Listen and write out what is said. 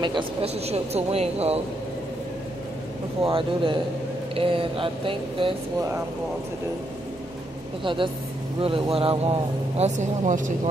Make a special trip to Winco before I do that. And I think that's what I'm going to do because that's really what I want. Let's see how much the